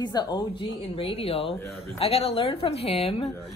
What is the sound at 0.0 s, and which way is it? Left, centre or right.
A woman's voice, centre.